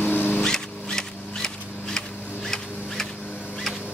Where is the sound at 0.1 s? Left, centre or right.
Left.